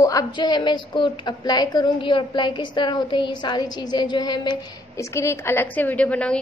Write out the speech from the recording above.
अब जो है मैं इसको अप्लाई करूँगी और अप्लाई किस तरह होते हैं ये सारी चीज़ें जो है मैं इसके लिए एक अलग से वीडियो बनाऊँगी।